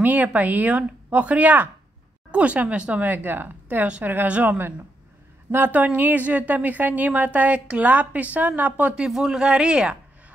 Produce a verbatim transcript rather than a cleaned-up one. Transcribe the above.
Μη επαΐων, οχριά. Ακούσαμε στο Μέγκα, τέος εργαζόμενο, να τονίζει ότι τα μηχανήματα εκλάπησαν από τη Βουλγαρία.